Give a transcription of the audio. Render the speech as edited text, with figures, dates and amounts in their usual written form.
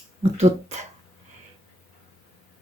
Тут.